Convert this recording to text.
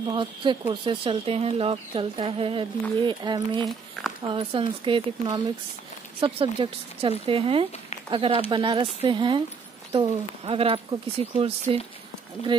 बहुत से कोर्सेज चलते हैं, लॉ चलता है, BA, MA और संस्कृत, इकोनॉमिक्स, सब सब्जेक्ट्स चलते हैं। अगर आप बनारस से हैं तो अगर आपको किसी कोर्स से।